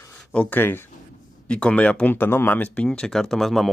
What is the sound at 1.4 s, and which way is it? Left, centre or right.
Speech, left.